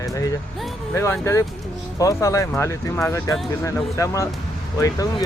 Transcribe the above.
हे लय वांच्या पाऊस आलाय, माल येतोय मागं, त्यात बिल नाही लवकर, त्यामुळं वैतागून.